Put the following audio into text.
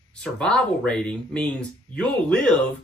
Survival rating means you'll live.